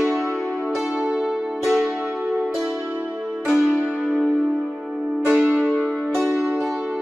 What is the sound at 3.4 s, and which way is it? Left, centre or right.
Music, centre.